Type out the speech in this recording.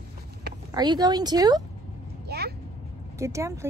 Are you going too? Yeah. Get down, please.